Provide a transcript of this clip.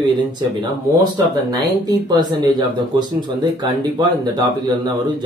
இருந்துச்சு அப்படின்னா most of the 90% of the questions வந்து கண்டிப்பா இந்த டாபிக்ல இருந்தா வரும்.